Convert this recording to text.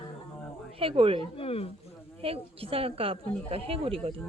해골. 기사가 보니까 해골이거든요.